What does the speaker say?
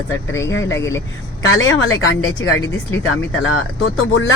Tray घ्यायला गेले. कालही आम्हाला एक अंड्याची गाडी दिसली, तर आम्ही त्याला, तो तो बोलला.